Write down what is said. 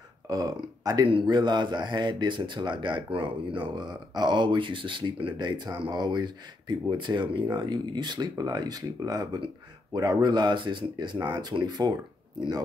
I didn't realize I had this until I got grown. You know, I always used to sleep in the daytime. People would tell me, you know, you sleep a lot, you sleep a lot. But what I realized is it's 9/24. You know,